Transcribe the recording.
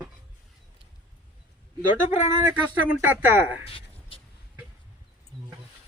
ದೊಡ್ಡ ಪ್ರಾಣನೇ ಕಷ್ಟ ಉಂಟಾತ.